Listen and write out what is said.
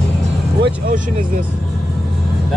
Which ocean is this?